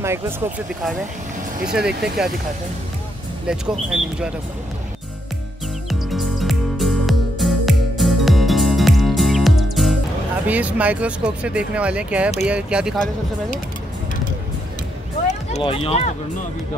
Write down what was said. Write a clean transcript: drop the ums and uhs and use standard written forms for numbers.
Microscope से दिखा रहे हैं, इसे देखते हैं क्या दिखाते हैं। Let's go and enjoy the. अभी इस माइक्रोस्कोप से देखने वाले हैं क्या है भैया, क्या दिखा रहे हैं सबसे पहले? यहाँ पकड़ना अभी।